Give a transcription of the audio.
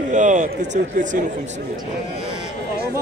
33 و500.